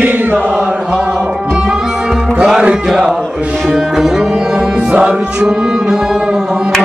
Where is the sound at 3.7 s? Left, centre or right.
Centre.